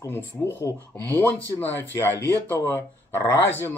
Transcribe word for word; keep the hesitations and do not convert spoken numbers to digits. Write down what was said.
Слуху Монтина, Фиолетова, Разина.